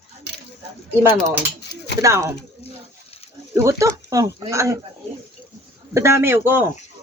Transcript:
2만원. 그 다음 요것도? 그 다음에 요거.